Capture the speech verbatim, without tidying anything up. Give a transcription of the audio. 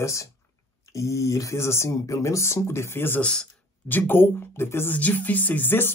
S. E ele fez, assim, pelo menos cinco defesas de gol, defesas difíceis,